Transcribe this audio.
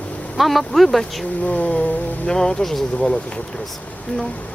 Мама, вибач. Ну, у меня мама тоже задавала этот вопрос. Ну.